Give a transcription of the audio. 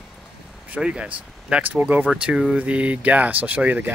Show you guys. Next, we'll go over to the gas. I'll show you the gas.